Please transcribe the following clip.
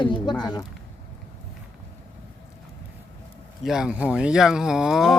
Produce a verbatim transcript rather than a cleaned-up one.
มาเนาะ ย่างหอยย่างหอ